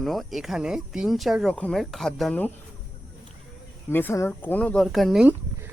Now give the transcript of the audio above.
এখানে 3-4 রকমের খাদ্যাণু মেশানোর কোনো দরকার নেই।